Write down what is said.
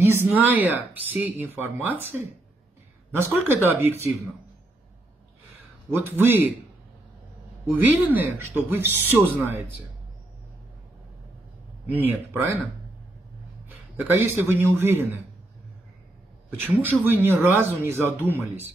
Не зная всей информации, насколько это объективно? Вот вы уверены, что вы все знаете? Нет, правильно? Так а если вы не уверены, почему же вы ни разу не задумались?